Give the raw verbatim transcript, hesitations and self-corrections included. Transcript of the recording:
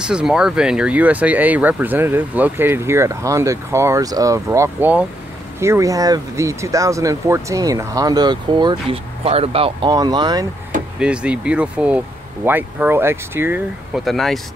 This is Marvin, your U S A A representative, located here at Honda Cars of Rockwall. Here we have the two thousand fourteen Honda Accord you inquired about online. It is the beautiful white pearl exterior with a nice